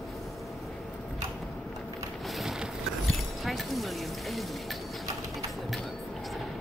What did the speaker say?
Tyson Williams eliminated. Excellent work, 47.